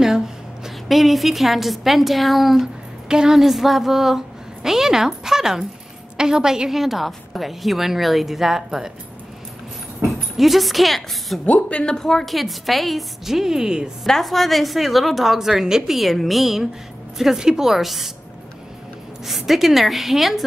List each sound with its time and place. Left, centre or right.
0.7 s a woman's voice: centre
10.0 s dog: right
10.3 s a woman's voice: centre
11.4 s a woman's voice: left; by 13.8 s centre
14.0 s a woman's voice: centre
19.2 s a woman's voice: centre